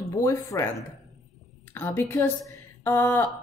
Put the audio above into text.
Boyfriend, because